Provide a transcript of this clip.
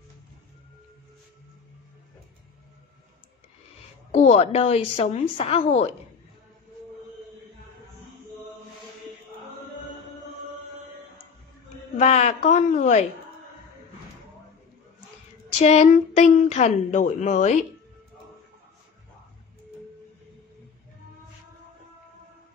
Của đời sống xã hội và con người trên tinh thần đổi mới.